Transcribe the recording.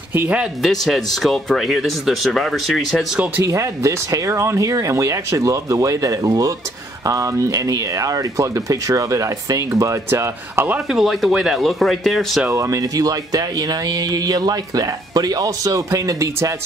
He had this head sculpt right here. This is the Survivor Series head sculpt. He had this hair on here, and we actually loved the way that it looked. And I already plugged a picture of it, I think, but a lot of people like the way that looked right there, so, I mean, if you like that, you know, you like that. But he also painted the